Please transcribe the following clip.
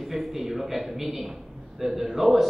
50, you look at the median, the lowest.